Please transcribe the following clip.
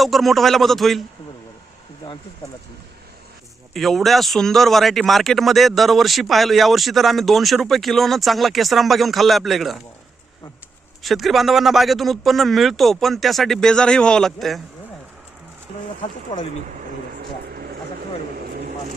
लवकर मोठं व्हायला मदत होईल. बरोबर आहे. एकदम आणखीच करायला तुम्ही. एवढ्या सुंदर व्हरायटी मार्केटमध्ये दरवर्षी पाहिलं, यावर्षी तर आम्ही 200 रुपये किलोनं चांगला केसर आंबा घेऊन खाल्लाय आपल्या इकडं. शेतकरी बांधवांना बागेतून उत्पन्न मिळतो, पण त्यासाठी बेजारही व्हावं लागतंय. खालचं तोडायला मी असं ठेवायला होतं. म्हणजे माल.